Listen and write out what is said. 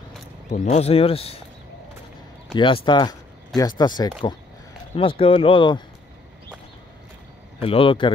Pues no, señores. Ya está seco. Nomás quedó el lodo. El lodo que